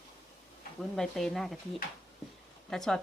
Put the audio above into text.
วุ้นใบเตยหน้ากะทิ ถ้าชอบ